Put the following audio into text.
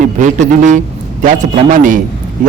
भेट दिली. त्याचप्रमाणे.